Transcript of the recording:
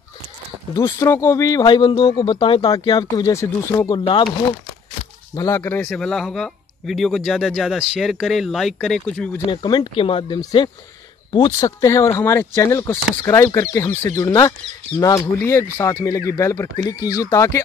दूसरों को भी, भाई बंधुओं को बताएं ताकि आपकी वजह से दूसरों को लाभ हो। भला करने से भला होगा। वीडियो को ज़्यादा से ज़्यादा शेयर करें, लाइक करें, कुछ भी पूछने कमेंट के माध्यम से पूछ सकते हैं और हमारे चैनल को सब्सक्राइब करके हमसे जुड़ना ना भूलिए। साथ में लगी बेल पर क्लिक कीजिए ताकि।